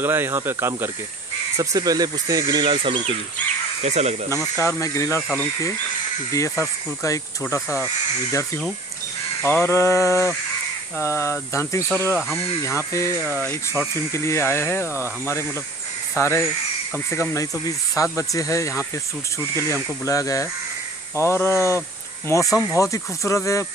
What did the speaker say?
रहा है यहाँ पे काम करके? सबसे पहले पूछते हैं गिनीलाल सालुंके जी, कैसा लग रहा है? नमस्कार, मैं गिनीलाल सालुंके BSR school का एक छोटा सा विद्यार्थी हूँ। और धान सिंह सर, हम यहाँ पे एक शॉर्ट फिल्म के लिए आए हैं। हमारे मतलब सारे कम से कम नहीं तो भी 7 बच्चे हैं यहाँ पे शूट के लिए हमको बुलाया गया है। और मौसम बहुत ही खूबसूरत है।